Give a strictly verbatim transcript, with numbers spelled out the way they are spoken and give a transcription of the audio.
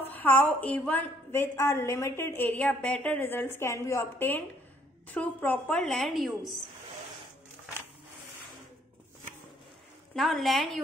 How even with a limited area better results can be obtained through proper land use. Now land